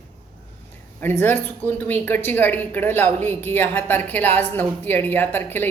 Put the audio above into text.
आणि जर चुकून तुम्ही इकडची गाडी इकडं लावली की ह्या तारखेला आज नव्हती आणि या तारखेला.